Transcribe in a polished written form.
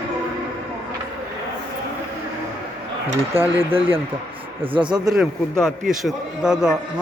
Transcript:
Виталий Доленко. За затримку, да, пишет, да-да.